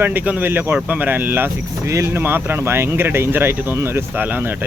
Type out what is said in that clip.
വണ്ടിക്കൊന്നും വലിയ കുഴപ്പം വരാനില്ല. 6 വീലിന് മാത്രമാണ് ഭയങ്കര ഡേഞ്ചറായിട്ട് തോന്നുന്ന ഒരു സ്ഥലമാണ് കേട്ടോ.